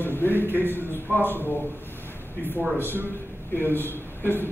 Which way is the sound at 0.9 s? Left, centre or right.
Left.